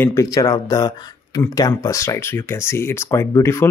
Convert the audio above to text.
Picture of the campus, right? So you can see it's quite beautiful.